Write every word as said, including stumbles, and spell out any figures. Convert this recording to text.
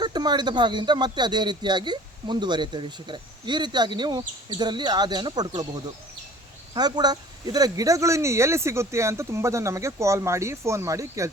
Cut ಮಾಡಿದ ಭಾಗದಿಂದ ಮತ್ತೆ ಅದೇ ರೀತಿಯಾಗಿ ಮುಂದುವರಿಯುತ್ತೆ ವೀಕ್ಷಕರೇ. ಈ ರೀತಿಯಾಗಿ ನೀವು ಇದರಲ್ಲಿ ಆದಾಯವನ್ನು ಪಡ್ಕೊಳ್ಬಹುದು. ಹಾಗೆ ಕೂಡ ಇದರ ಗಿಡಗಳು ಇನ್ನು ಎಲ್ಲಿ ಸಿಗುತ್ತೆ ಅಂತ ತುಂಬ ಜನ ನಮಗೆ ಕಾಲ್ ಮಾಡಿ, ಫೋನ್ ಮಾಡಿ ಕೇಳ್ತಾರೆ.